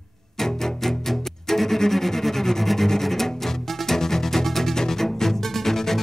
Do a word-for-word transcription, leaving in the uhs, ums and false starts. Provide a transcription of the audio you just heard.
(no speech)